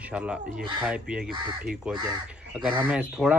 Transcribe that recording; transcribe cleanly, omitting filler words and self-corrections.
इंशाल्लाह ये खाए पिएगी, फिर ठीक हो जाएगी। अगर हमें थोड़ा।